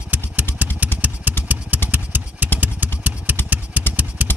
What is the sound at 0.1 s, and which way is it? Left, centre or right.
Motorcycle, right.